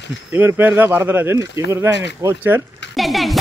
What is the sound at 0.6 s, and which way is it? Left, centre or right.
Speech, right.